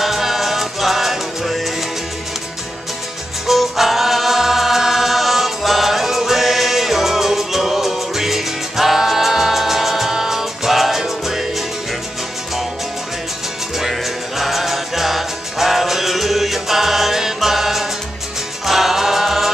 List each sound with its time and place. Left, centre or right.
0.0 s music: centre
3.4 s music: centre
13.7 s music: centre